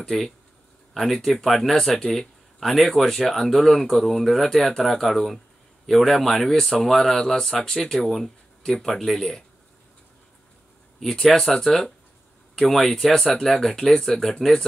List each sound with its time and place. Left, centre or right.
0.0 s speech: centre
11.0 s speech: centre